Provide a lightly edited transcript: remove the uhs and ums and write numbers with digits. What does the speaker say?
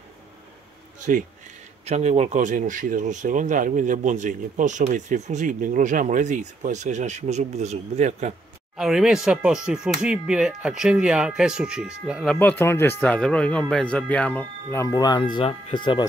Sì, c'è anche qualcosa in uscita sul secondario, quindi è buon segno. Posso mettere il fusibile, incrociamo le dita, può essere che ci nasciamo subito subito. Ecco. Allora, rimesso a posto il fusibile, accendiamo. Che è successo? La botta non c'è stata, però in compenso abbiamo l'ambulanza che sta passando.